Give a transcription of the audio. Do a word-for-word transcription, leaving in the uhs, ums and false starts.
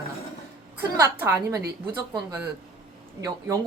큰 마트 아니면 무조건 그 영, 영국.